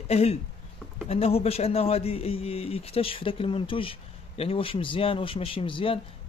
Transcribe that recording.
أهل انه باش انه غادي يكتشف ذاك المنتوج، يعني واش مزيان واش ماشي مزيان.